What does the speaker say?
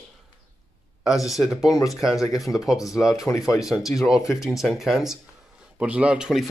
As I said, the Bulmers cans I get from the pubs is a lot of 25 cents. These are all 15 cent cans, but there's a lot of 25.